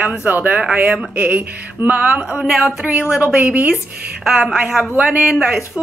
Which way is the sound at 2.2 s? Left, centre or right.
Centre.